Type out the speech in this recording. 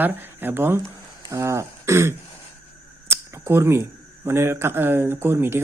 এবং কর্মী, মানে কর্মী, ঠিক।